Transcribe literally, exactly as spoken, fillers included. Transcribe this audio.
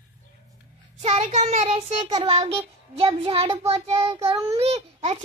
सारे काम मेरे से करवाओगे, जब झाड़ू पोछा करूंगी।